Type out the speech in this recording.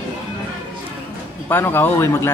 Paano ka uwi?